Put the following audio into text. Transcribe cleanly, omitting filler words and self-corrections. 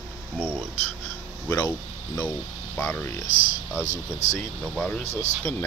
mode without no batteries. As you can see, no batteries is connected.